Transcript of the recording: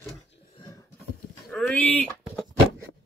Three.